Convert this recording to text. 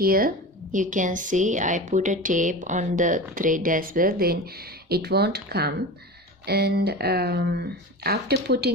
Here you can see I put a tape on the thread as well, then it won't come. And after putting